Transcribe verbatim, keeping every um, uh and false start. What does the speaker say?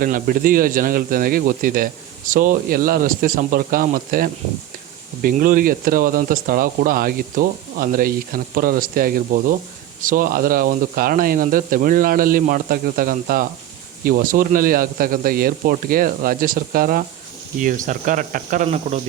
ಬಿಡದಿ ಜನಗಳಿಗೆ ಗೊತ್ತಿದೆ. ಸೊ ಎಲ್ಲ ರಸ್ತೆ ಸಂಪರ್ಕ ಮತ್ತು ಬೆಂಗಳೂರಿಗೆ ಹತ್ತಿರವಾದಂಥ ಸ್ಥಳ ಕೂಡ ಆಗಿತ್ತು, ಅಂದರೆ ಈ ಕನಕಪುರ ರಸ್ತೆ ಆಗಿರ್ಬೋದು. ಸೊ ಅದರ ಒಂದು ಕಾರಣ ಏನಂದರೆ, ತಮಿಳುನಾಡಲ್ಲಿ ಮಾಡ್ತಾಕಿರ್ತಕ್ಕಂಥ ಈ ಹೊಸೂರಿನಲ್ಲಿ ಆಗ್ತಕ್ಕಂಥ ಏರ್ಪೋರ್ಟ್ಗೆ ರಾಜ್ಯ ಸರ್ಕಾರ ಈ ಸರ್ಕಾರ ಟಕ್ಕರನ್ನು ಕೊಡೋದು.